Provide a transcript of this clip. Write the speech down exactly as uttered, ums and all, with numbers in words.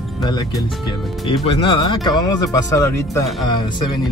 Dale aquí a la izquierda. Y pues nada, acabamos de pasar ahorita al siete.